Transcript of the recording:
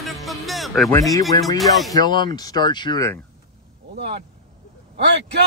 Hey, when we yell kill him, start shooting. Hold on. All right, kill.